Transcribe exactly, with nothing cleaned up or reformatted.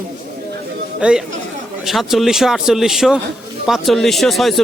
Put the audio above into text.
এই সাতচল্লিশশো, আটচল্লিশশো, পাঁচচল্লিশশো, ছয়চল্লিশ।